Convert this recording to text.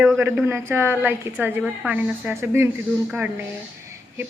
वगैरे धुण्याच्या लायकीचं अजिबात पाणी नसते. असं भिंती धुवून काढणे हे.